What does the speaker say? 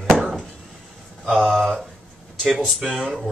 There. Tablespoon.